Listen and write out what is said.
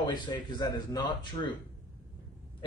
Always safe, because that is not true.